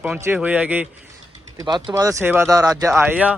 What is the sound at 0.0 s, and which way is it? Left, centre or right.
Speech, centre.